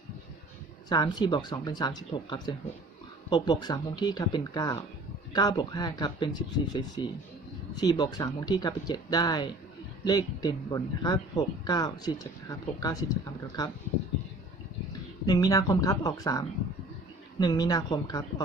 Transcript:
3 4บวก2เป็น36ครับใส่6 6บวก3คงที่ครับเป็น9 9บวก5ครับเป็น14ใส่4 4บวก3คงที่ครับเป็น7ได้เลขเด่นบนนะครับ6 9 4 7นะครับ6 9 4 7ครับดูครับ1มีนาคมครับออก3 1มีนาคมครับอ